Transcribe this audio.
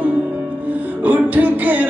उठ के।